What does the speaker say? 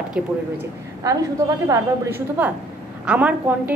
আটকে পড়ে রয়েছে। আমি সুতপাকে বারবার বলি, সুতপা আমার কন্টেন্ট।